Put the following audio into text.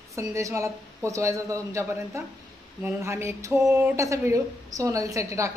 संदेश मला पोचवायचा होता तुमच्यापर्यंत, म्हणून हा मी एक छोटासा व्हिडिओ सोनालीसाठी टाकला.